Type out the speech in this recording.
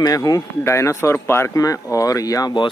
मैं हूँ dinosaur park में और यहाँ बहुत।